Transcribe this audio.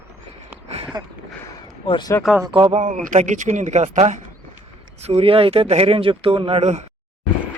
వర్ష కోపం తగ్గించుకునింది కాస్త. సూర్య అయితే ధైర్యం చెప్తూ ఉన్నాడు.